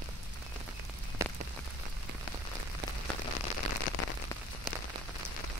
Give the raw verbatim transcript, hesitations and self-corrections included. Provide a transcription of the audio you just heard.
(no speech)